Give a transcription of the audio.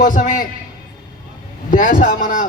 కోసమే ధ్యాస మన.